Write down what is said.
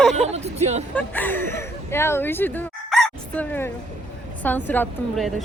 Ama tutuyorsun. Ya üşüdüm. Tutamıyorum. Sansür attım buraya da.